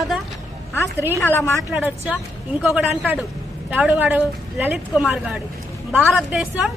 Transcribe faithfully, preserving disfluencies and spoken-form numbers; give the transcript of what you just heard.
కదా? ఆ స్త్రీని అలా మాట్లాడొచ్చా? ఇంకొకడు అంటాడు, ఎవడు వాడు, లలిత్ కుమార్ గాడు, భారతదేశం.